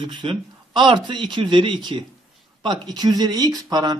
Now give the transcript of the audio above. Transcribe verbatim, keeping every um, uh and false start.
Gözüksün. Artı iki üzeri iki. Bak iki üzeri x parantez.